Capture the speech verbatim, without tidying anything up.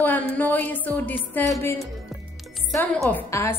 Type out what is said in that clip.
Annoying, so disturbing. Some of us.